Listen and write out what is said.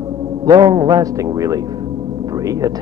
Long-lasting relief. 3.